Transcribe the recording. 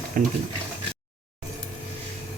பண்ணிக்கலாம்.